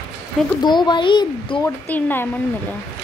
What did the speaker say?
मेरे को दो बारी 2-3 डायमंड मिले।